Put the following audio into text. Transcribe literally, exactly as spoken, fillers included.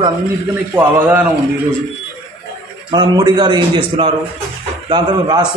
అన్నిటికన్నా ఎక్కువ అవగాహన ఉంది ఈరోజు. మన మోడీ గారు ఏం చేస్తున్నారు, దాని తర్వాత రాష్ట్ర.